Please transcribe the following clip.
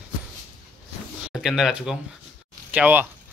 घर के अंदर आ चुका हूँ। क्या हुआ?